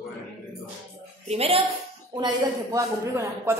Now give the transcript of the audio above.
Primero, una dieta que pueda cumplir con las cuatro.